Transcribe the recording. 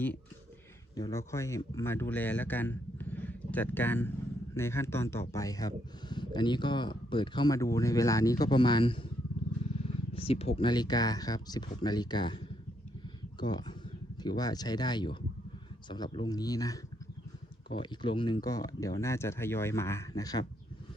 เดี๋ยวเราค่อยมาดูแลแล้วกัน จัดการในขั้นตอนต่อไปครับ อันนี้ก็เปิดเข้ามาดูในเวลานี้ก็ประมาณ 16 นาฬิกาครับ 16 นาฬิกา ก็ถือว่าใช้ได้อยู่สำหรับโรงนี้นะ ก็อีกโรงหนึ่งก็เดี๋ยวน่าจะทยอยมานะครับ